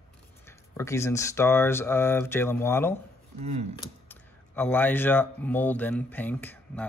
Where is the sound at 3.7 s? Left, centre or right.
Centre.